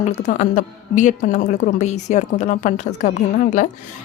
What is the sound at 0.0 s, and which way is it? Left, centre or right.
Speech, left.